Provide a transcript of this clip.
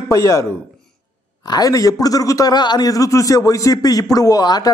అయ్యారు. ఆయన ఎప్పుడు దొరుకుతారా అని ఎదురు చూసే వైసీపీ ఇప్పుడు ఓ ఆట.